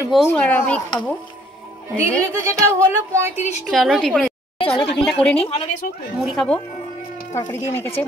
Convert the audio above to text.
বউ আর আমি খাবো। দিল্লিতে যেটা হলো 35। চলো টিফিনটা করে নিই, মুড়ি খাবো, তরকারি দিয়ে মেখেছে।